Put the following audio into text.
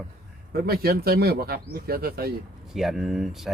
เพิ่นมาเขียนใส่มือบ่ครับไม่เขียนใส่อีก เขียนใส่